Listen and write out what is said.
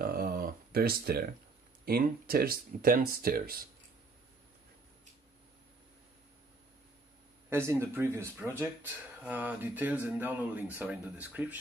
per stair in 10 stairs. As in the previous project, details and download links are in the description.